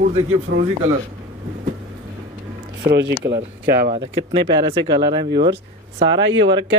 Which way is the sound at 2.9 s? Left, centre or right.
Right.